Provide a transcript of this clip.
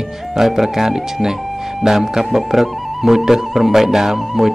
ដោយប្រការដូច្នេះ។ ដើមកប្បព្រឹក្សមួយទិស8ដើមមួយ។